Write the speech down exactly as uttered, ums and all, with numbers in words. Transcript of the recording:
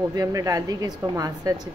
वो भी हमने डाल दी कि इसको हाथ से अच्छी।